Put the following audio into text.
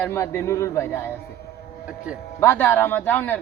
এর মধ্যে নুরুল ভাই রায় আছে। আচ্ছা। বাদে আর আমার যাওনের।